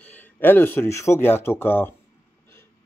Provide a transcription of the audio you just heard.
Először is fogjátok a